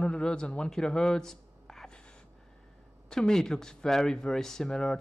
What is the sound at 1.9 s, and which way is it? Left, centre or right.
Gasp, centre.